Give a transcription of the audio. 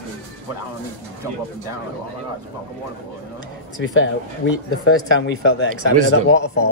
Put it on and you jump up and down like, oh my god, it's a fucking waterfall, you know? To be fair, the first time we felt the excitement of that waterfall.